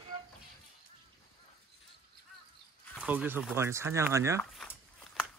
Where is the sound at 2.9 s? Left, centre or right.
Centre.